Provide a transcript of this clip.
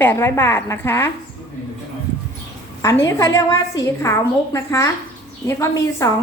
800 บาทนะคะ อันนี้เขาเรียกว่าสีขาวมุกนะคะ นี่ก็มีสอง